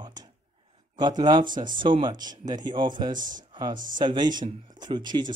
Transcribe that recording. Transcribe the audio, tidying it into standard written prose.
God loves us so much that He offers us salvation through Jesus.